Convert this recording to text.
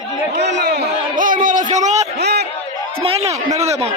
ওই মহারাজ মার মার না, মেরে দে মা।